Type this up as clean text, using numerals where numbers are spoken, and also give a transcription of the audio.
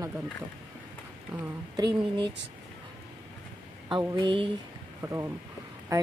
Na ganito. 3 minutes away from.